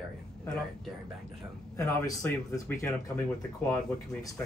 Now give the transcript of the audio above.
Darian banged it home. And obviously, this weekend upcoming with the quad, what can we expect?